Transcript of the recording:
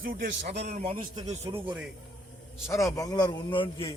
সাধারণ মানুষ থেকে শুরু করে সারা বাংলার উন্নয়নকে।